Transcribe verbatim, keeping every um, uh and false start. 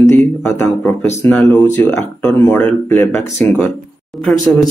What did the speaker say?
ଆଉ ତାଙ୍କ ପ୍ରଫେସନାଲ ହେଉଛି actor, model, playback singer. Friends, ଏବେ।